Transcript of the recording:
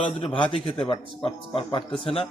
দুটো ভাতই খেতে পারতেছে না।